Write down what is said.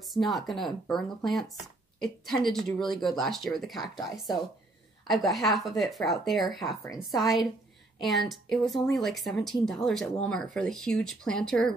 It's not gonna burn the plants. It tended to do really good last year with the cacti. So I've got half of it for out there, half for inside. And it was only like $17 at Walmart for the huge planter.